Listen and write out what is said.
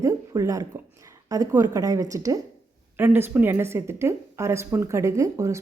இது ஃபுல்லாக இருக்கும். அதுக்கு ஒரு கடாய் வச்சுட்டு 2 ஸ்பூன் எண்ணெய் சேர்த்துட்டு 1/2 ஸ்பூன் கடுகு, 1